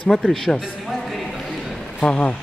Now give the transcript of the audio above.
Смотри, сейчас. Ага.